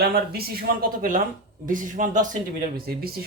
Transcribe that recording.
আমার বিসি সমান কত পেলাম? বিসি সমান 10 সেন্টিমিটার পেয়েছি। বিসি।